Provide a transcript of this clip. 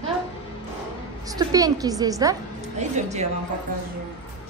Ступеньки здесь, да? Идемте, я вам покажу.